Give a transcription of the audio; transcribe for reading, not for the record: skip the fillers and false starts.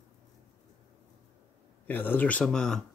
Yeah, those are some